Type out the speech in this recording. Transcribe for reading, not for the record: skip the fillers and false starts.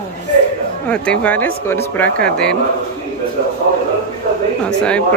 Ó, tem várias cores pra cadeira. Nossa, aí.